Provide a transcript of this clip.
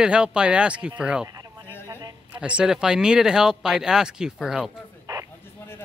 Help, I'd ask you for help. I said if I needed help, I'd ask you for help. Perfect. I just wanted to.